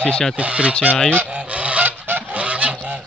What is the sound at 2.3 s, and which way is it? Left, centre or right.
Goose, right.